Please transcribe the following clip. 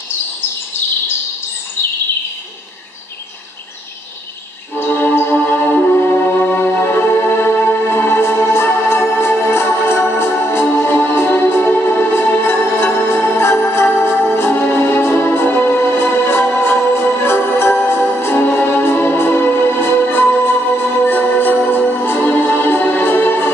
(no speech)